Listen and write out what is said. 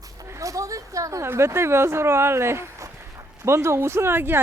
너 했잖아. 몇 대 몇으로 할래? 먼저 우승하기.